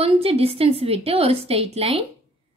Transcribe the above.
கொஞ்சம் டிஸ்டன்ஸ் விட்டு ஒரு ஸ்ட்ரெயிட் லைன்.